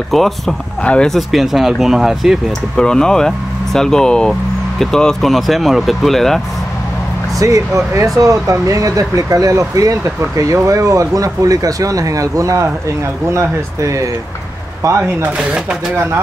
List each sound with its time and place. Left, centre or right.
0.1 s speech: centre
2.7 s speech: centre
7.3 s speech: right
15.2 s speech: centre